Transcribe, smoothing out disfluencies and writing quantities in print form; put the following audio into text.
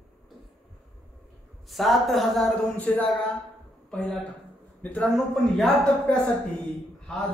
7200 जागा पहिला टप्पा मित्रांनो. पण या टप्प्यासाठी हा.